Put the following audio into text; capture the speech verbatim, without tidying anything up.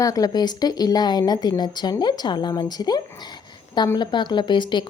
తమలపాకుల paste ఇలా అయినా తినొచ్చండి, చాలా మంచిది. తమలపాకుల పేస్ట్.